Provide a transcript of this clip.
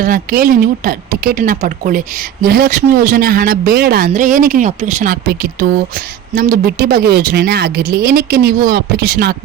ಕೇಳಿ ನೀವು ಟಿಕೆಟನ್ನು ಪಡ್ಕೊಳ್ಳಿ. ಗೃಹಲಕ್ಷ್ಮಿ ಯೋಜನೆ ಹಣ ಬೇಡ ಅಂದರೆ ಏನಕ್ಕೆ ನೀವು ಅಪ್ಲಿಕೇಶನ್ ಹಾಕಬೇಕಿತ್ತು? ನಮ್ಮದು ಬಿಟ್ಟಿ ಭಾಗ್ಯ ಯೋಜನೆನೇ ಆಗಿರಲಿ, ಏನಕ್ಕೆ ನೀವು ಅಪ್ಲಿಕೇಶನ್?